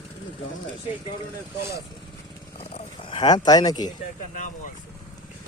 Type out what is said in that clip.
বিশেষ ধরনের ফল আছে। হ্যাঁ, তাই নাকি? এটা একটা নামও আছে।